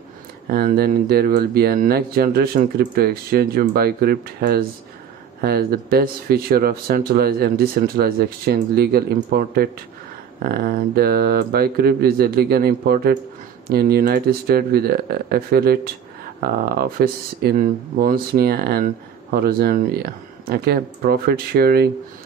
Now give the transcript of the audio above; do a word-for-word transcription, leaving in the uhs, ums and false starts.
And then there will be a next generation crypto exchange. Bicrypt has has the best feature of centralized and decentralized exchange, legal imported, and uh, Bicrypt is a legal imported in United States with affiliate uh, office in Bosnia and Herzegovina. Okay, profit sharing.